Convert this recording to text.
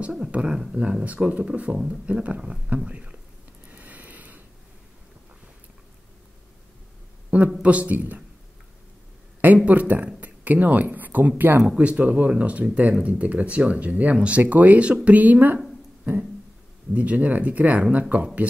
L'ascolto profondo e la parola amorevole. Una postilla. È importante che noi compiamo questo lavoro al nostro interno di integrazione, generiamo un sé coeso prima di creare una coppia.